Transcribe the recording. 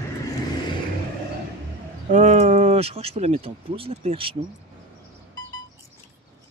Je crois que je peux la mettre en pause, la perche, non?